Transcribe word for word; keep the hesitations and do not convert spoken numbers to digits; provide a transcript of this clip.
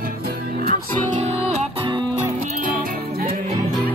I'm sure I do.